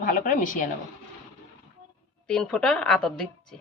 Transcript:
ভালো করে মিশিয়ে নেব। 3 ফোঁটা আতর দিচ্ছি।